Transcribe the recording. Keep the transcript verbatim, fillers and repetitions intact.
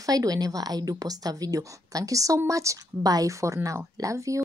Whenever I do post a video. Thank you so much. Bye for now. Love you.